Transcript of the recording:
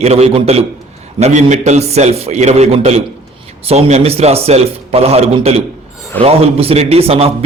20 గుంటలు, నవీన్ మిట్టల్ సెల్ఫ్ 20 గుంటలు, సౌమ్య మిశ్రా సెల్ఫ్ 16 గుంటలు, రాహుల్ బుసిరెడ్డి సన్ ఆఫ్.